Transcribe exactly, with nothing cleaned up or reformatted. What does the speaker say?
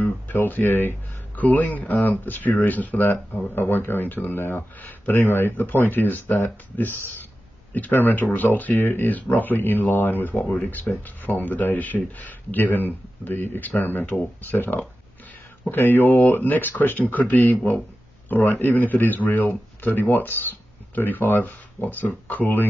Peltier cooling. Um, there's a few reasons for that. I, I won't go into them now. But anyway, the point is that this experimental result here is roughly in line with what we would expect from the datasheet given the experimental setup. Okay, your next question could be, well, all right, even if it is real, thirty watts, thirty-five watts of cooling,